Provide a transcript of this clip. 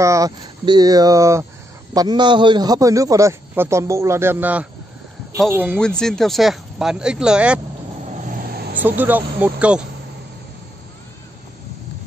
Bị bắn hơi hấp hơi nước vào đây và toàn bộ là đèn hậu nguyên zin theo xe, bản XLS, số tự động một cầu.